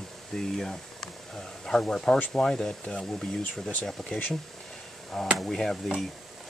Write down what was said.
The hardwire power supply that will be used for this application. We have the